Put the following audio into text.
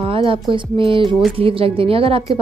बाद आपको इसमें रोज़ लीव्स रख देनी है। अगर आपके